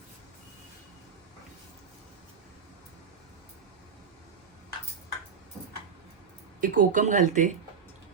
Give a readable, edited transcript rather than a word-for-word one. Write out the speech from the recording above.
एक कोकम घालते.